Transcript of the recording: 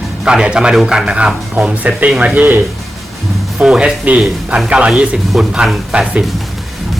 ก็เดี๋ยวจะมาดูกันนะครับ ผม setting ไว้ที่ Full HD 1920 คูณ 1080